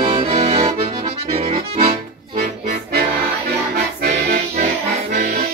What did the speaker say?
(no speech)